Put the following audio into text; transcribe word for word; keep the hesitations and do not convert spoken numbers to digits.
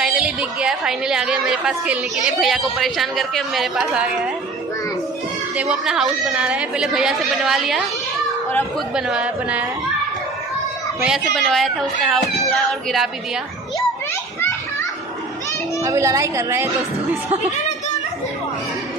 Finally दिख गया है, फाइनली आ गया मेरे पास खेलने के लिए। भैया को परेशान करके अब मेरे पास आ गया है। देखो अपना हाउस बना रहा है, पहले भैया से बनवा लिया और अब खुद बनवाया बनाया है। भैया से बनवाया था उसने हाउस पूरा और गिरा भी दिया। अभी लड़ाई कर रहा है दोस्तों के साथ।